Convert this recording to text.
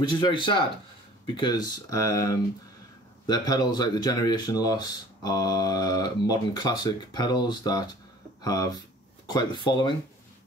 Which is very sad because their pedals like the Generation Loss are modern classic pedals that have quite the following.